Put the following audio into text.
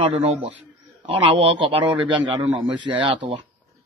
Ọdụ n'ụbọchị ọ na-awa ọkọ kpara ụrị bịa ngadụ na omesia ya atụwa.